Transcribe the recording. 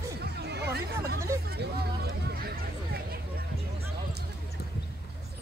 Oh, Bang Bima, begitu nih.